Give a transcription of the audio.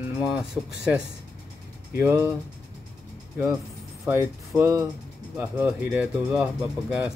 More sukses. Your faithful Bahrul Hidayatullah Bappegas.